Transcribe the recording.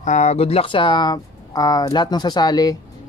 Good luck sa lahat ng sasali.